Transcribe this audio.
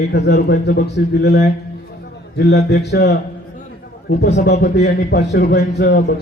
1000 रुपयांचं बक्षीस दिलेलं आहे. जिल्हाध्यक्ष, उपसभापती यांनी 500 रुपयांचं बक्षीस.